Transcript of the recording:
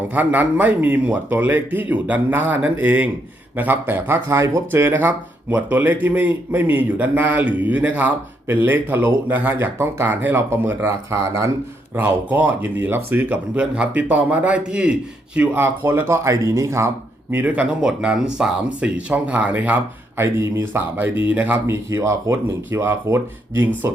ท่านนั้นไม่มีหมวดตัวเลขที่อยู่ด้านหน้านั่นเองนะครับ แต่ถ้าใครพบเจอนะครับ หมวดตัวเลขที่ไม่มีอยู่ด้านหน้าหรือนะครับ เป็นเลขทะลุนะฮะอยากต้องการให้เราประเมินราคานั้น เราก็ยินดีรับซื้อกับเพื่อนๆครับ ติดต่อมาได้ที่ QR code แล้วก็ ID นี้ครับ มีด้วยกันทั้งหมดนั้น 3-4 ช่องทางนะครับ ID มี 3 ID นะครับ มี QR code 1 QR code ยิงสด